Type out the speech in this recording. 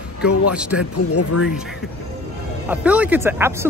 Go watch Deadpool Wolverine. I feel like it's an absolute